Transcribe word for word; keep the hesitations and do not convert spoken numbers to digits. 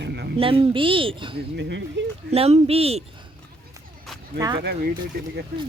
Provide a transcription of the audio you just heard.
ನಂಬಿ ನಂಬಿ. ಬೇಕಾದ್ರೆ ವೀಡಿಯೋ.